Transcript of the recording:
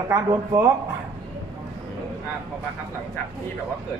การโดนฟ้อง พอมาครับหลังจากที่แบบว่าเกิด